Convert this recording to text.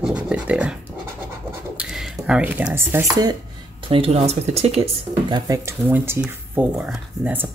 A little bit there. All right, you guys, that's it. $22 worth of tickets. Got back 24. And that's a